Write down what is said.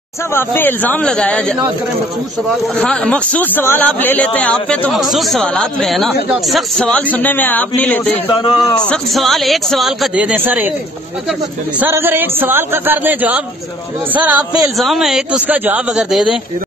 सब आप पे इल्जाम लगाया जा। हाँ, मखसूस सवाल आप ले लेते हैं, आप पे तो मखसूस सवालात में है ना, सख्त सवाल सुनने में आप नहीं लेते। सख्त सवाल एक सवाल का दे दें सर, एक सर अगर एक सवाल का कर दें जवाब। सर आप पे इल्जाम है एक, उसका जवाब अगर दे दें।